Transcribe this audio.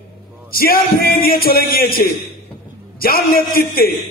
Chair ভেঙে দিয়ে চলে গিয়েছে, যার নেতৃত্বে।